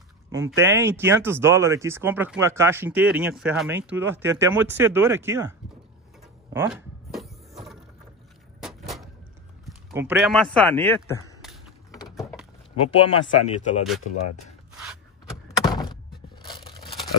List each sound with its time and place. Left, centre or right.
0.3 s speech: centre
6.5 s a sound: centre
8.6 s vehicle: centre
9.7 s speech: centre
12.2 s a sound: centre
12.9 s speech: centre
14.4 s a sound: centre
15.4 s door: centre
16.4 s tearing: centre